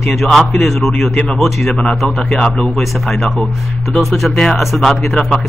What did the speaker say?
हैं, जो आपके लिए ज़रूरी होती है, मैं वो चीज़ें बनाता हूँ ताकि आप लोगों को इससे फ़ायदा हो। तो दोस्तों चलते हैं असल बात की तरफ।